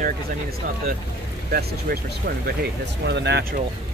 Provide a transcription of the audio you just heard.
There, because I mean, it's not the best situation for swimming, but hey, that's one of the natural